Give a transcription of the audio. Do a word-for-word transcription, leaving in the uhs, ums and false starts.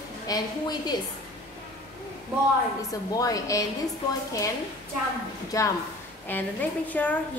And who is this? Boy. It's a boy, and this boy can jump. Jump. And the next picture, he